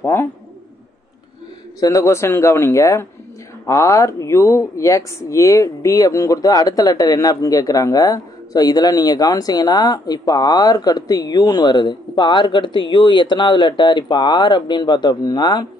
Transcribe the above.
So இந்த question கவனிங்க. RUXAD அப்படின்னு கொடுத்து அடுத்த லெட்டர் என்ன அப்படின்னு கேட்குறாங்க. ஸோ இதில் நீங்கள் கவனிச்சிங்கன்னா இப்போ ஆருக்கு அடுத்து யூன்னு வருது. இப்போ ஆருக்கு அடுத்து யூ எத்தனாவது லெட்டர்? இப்போ ஆர் அப்படின்னு பார்த்தோம் அப்படின்னா